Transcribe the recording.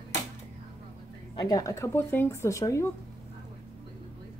I got a couple things to show you.